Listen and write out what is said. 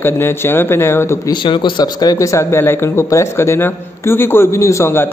कर देना। चैनल पर नए हो तो प्लीज़ चैनल को सब्सक्राइब के साथ बेल आइकन को प्रेस कर देना, क्योंकि कोई भी न्यू सॉन्ग आता।